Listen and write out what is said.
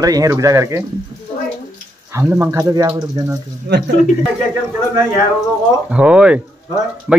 यहीं रुक जा करके। हमने मंखा तो ब्याह पर रुक जाना तो। चलो मैं यहाँ होय।